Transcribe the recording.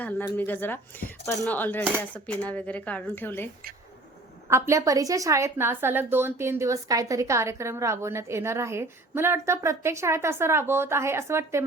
घालणार मी गजरा, पण ऑलरेडी असं पिना वगैरे काढून ठेवले. आपल्या परिचय शाळेत ना सलग 2-3 दिवस काहीतरी कार्यक्रम राबवण्यात येणार आहे. मला वाटतं प्रत्येक शाळेत असं राबवत आहे असं वाटते.